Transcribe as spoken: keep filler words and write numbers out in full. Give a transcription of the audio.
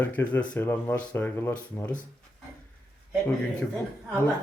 Herkese selamlar, saygılar sunarız. Bugünkü bu, Allah.